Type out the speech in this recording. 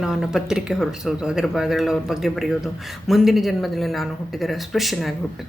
ಅನ್ನೋ ಪತ್ರಿಕೆ ಹೊರಡಿಸೋದು, ಅದರಲ್ಲಿ ಅವ್ರ ಬಗ್ಗೆ ಬರೆಯೋದು, ಮುಂದಿನ ಜನ್ಮದಲ್ಲಿ ನಾನು ಹುಟ್ಟಿದರೆ ಅಸ್ಪೃಶ್ಯನಾಗಿ.